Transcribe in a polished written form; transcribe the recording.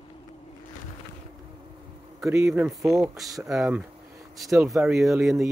Good evening, folks. Still very early in the